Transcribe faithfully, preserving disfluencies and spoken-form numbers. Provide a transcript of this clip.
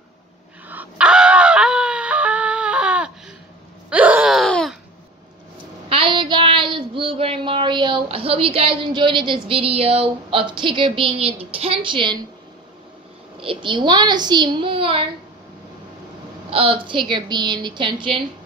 Ah! Ugh. Hi there guys, it's Blueberry Mario. I hope you guys enjoyed this video of Tigger being in detention. If you want to see more of Tigger being in detention,